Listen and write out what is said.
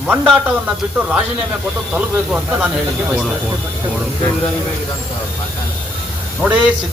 ಮಂಡಾಟವನ್ನು ಬಿಟ್ಟು ರಾಜೀನಾಮೆ ಕೊಟ್ಟು ತೊಲಗಬೇಕು ಅಂತ ನಾನು ಹೇಳಲಿಕ್ಕೆ ಬಯಸ್ತೇನೆ. ನೋಡಿ.